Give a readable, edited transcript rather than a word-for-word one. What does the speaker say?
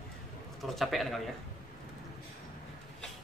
Faktor capean kali ya.